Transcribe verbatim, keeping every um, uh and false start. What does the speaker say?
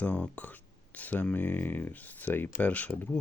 Так, це ми з цієї перша, друга.